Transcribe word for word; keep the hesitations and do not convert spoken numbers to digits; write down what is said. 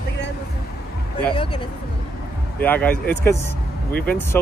Te creas, no sé. Pero Yeah. yo que en esta semana. Yeah, guys, it's because we've been so.